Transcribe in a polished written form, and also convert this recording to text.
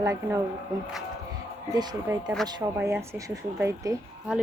লাগে না ওরকম। দেশের বাড়িতে আবার সবাই আছে, শ্বশুর বাড়িতে ভালো।